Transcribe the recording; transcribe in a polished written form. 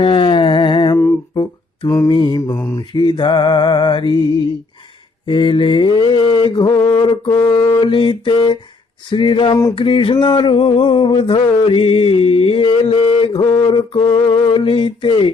শ্যাম তুমি বংশীধারী। এলে ঘোর কলিতে শ্রীরামকৃষ্ণ রূপ ধরি, এলে ঘোর কলিতে।